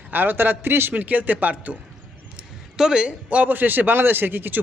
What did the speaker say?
আরও তারা 30 মিনিট খেলতে পারত। তবে অবশেষে বাংলাদেশের কি কিছু